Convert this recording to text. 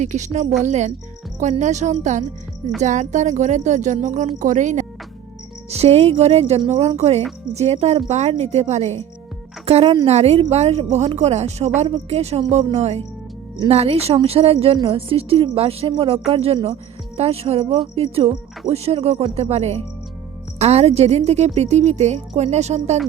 শ্রীকৃষ্ণ বললেন, কন্যা সন্তান যার তার ঘরে তো জন্মগ্রহণ করেই না, সেই ঘরে জন্মগ্রহণ করে যে তার ভার নিতে পারে। কারণ নারীর ভার বহন করা সবার পক্ষে সম্ভব নয়। নারী সংসারের জন্য, সৃষ্টির ভারসাম্য রক্ষার জন্য তার সর্বকিছু উৎসর্গ করতে পারে। আর যেদিন থেকে পৃথিবীতে কন্যা সন্তান।